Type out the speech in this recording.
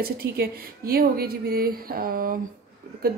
अच्छा ठीक है, ये हो गई जी मेरे।